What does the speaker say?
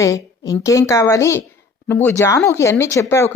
ఇంకేం కావాలి? నువ్వు జానుకి అన్నీ చెప్పావు.